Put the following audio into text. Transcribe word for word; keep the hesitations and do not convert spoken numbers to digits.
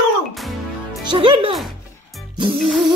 ¡Seguidme!